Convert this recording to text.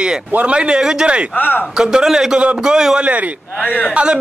War may dheegi jiray kadoranay godoobgooyi waleeri.